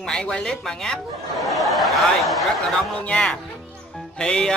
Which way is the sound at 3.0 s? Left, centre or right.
Centre.